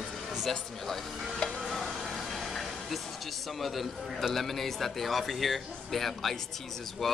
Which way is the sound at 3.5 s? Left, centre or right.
Centre.